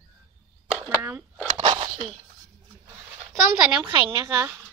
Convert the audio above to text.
น้ำโอเค ส้มใส่น้ำแข็งนะคะ